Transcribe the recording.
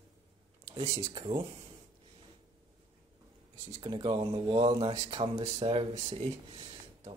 This is cool. This is going to go on the wall. Nice canvas there of a city. Don't